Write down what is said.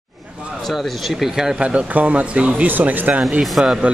So this is Cheapy at CarrierPad.com at the ViewSonic stand, IFA Berlin.